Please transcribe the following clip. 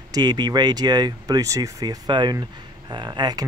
DAB radio, Bluetooth for your phone, air